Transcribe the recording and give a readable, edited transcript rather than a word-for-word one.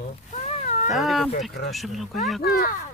Там так тоже много ягод.